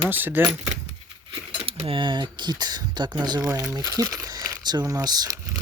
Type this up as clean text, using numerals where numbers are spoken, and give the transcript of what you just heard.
У нас іде кіт, так називаємо кіт. Це у нас.